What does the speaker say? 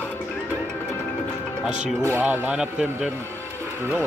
I see, ooh, line up them gorilla.